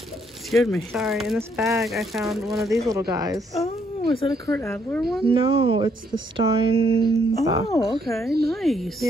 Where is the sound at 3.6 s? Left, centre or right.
Centre.